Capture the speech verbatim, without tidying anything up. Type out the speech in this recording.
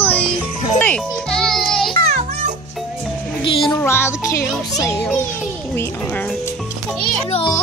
Hey. We're gonna ride the carousel. We are. No.